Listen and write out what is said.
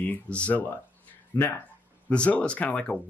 Zilla. Now, the Zilla is kind of like a